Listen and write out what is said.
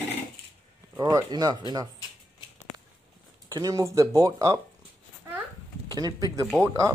All right, enough, enough. Can you move the board up? Huh? Can you pick the board up?